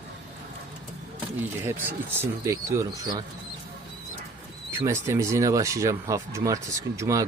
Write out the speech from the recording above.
İyice hepsi içsin, bekliyorum şu an. Kümes temizliğine başlayacağım. Cumartesi gün, cuma.